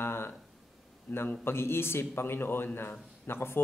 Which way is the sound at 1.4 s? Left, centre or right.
Left.